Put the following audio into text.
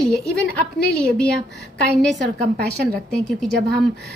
लिए, इवन अपने लिए भी हम काइंडनेस और कंपैशन रखते हैं, क्योंकि जब हम